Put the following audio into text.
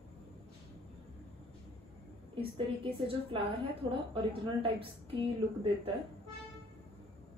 इस तरीके से जो फ्लावर है थोड़ा ओरिजिनल टाइप्स की लुक देता है।